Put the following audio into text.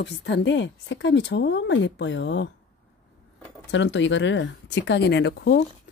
비슷한데 색감이 정말 예뻐요. 저는 또 이거를 직강에 내놓고.